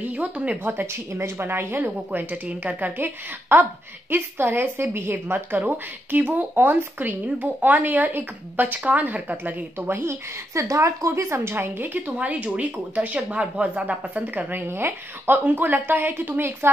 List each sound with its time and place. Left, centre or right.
0.0 s speech: right
0.7 s speech: right
3.5 s speech: right
11.8 s speech: right
14.7 s speech: right